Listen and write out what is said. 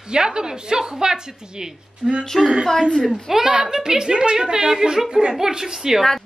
Я думаю, все, хватит ей. Че хватит? Ну, она одну песню поет, а я вижу больше всех.